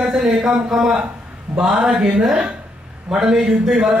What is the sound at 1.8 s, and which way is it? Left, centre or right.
A man's voice, right.